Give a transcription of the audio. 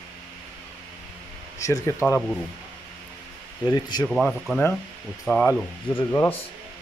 شركة عرب جروب. يا ريت تشتركوا معانا في القناة وتفعلوا زر الجرس.